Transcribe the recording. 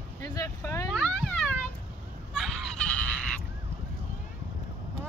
Is it fun? Bye.